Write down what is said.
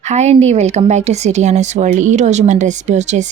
Hi అండి, welcome back to Siri Anu's world. ఈరోజు మన రెసిపీ వచ్చేసి